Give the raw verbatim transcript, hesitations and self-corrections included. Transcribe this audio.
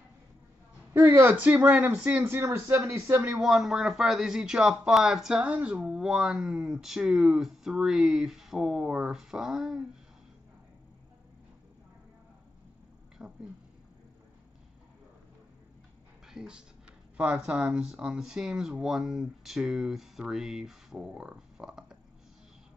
Here we go, Team Random, C N C number seventy seventy-one. We're gonna fire these each off five times. One, two, three, four, five. Copy. Paste. Five times on the teams. One, two, three, four, five.